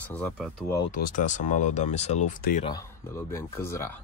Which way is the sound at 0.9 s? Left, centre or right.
Left.